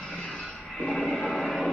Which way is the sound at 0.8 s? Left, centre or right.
Centre.